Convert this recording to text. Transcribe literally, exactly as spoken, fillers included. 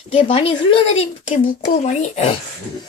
이게 많이 흘러내리, 이렇게 묻고 많이.